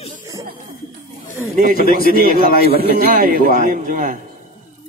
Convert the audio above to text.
Kane ka Hapdeng ka jingïakhalai bad ka jingbuaid.